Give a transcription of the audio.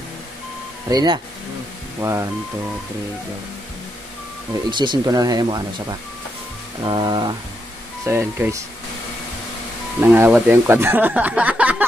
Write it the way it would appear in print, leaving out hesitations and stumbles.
Ready na? One, two, three, go. Igsisin ko na lang mo, ano, sa pa. So, ayan, guys. Nangawat yung kwan.